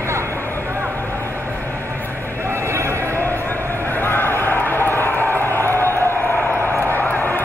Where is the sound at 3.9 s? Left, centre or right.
Left.